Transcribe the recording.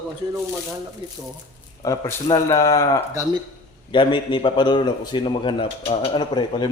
Kung sino maghanap ito, Personal na gamit. Gamit ni Papa Dodong na kung sino maghanap. Ano pre,